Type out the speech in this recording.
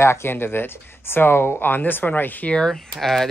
Back end of it. So on this one right here,